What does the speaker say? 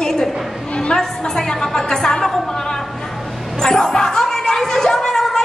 Ito. Mas masaya kapag kasama ko mga Tropa. Okay, ladies and gentlemen, I would like